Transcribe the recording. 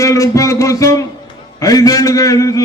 రూపాయల కోసం 5 ఏళ్లుగా ఎదురు.